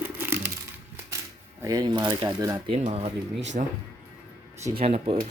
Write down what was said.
Ayan yung mga rekado natin, mga ka-teammates, no? Pasensya na po.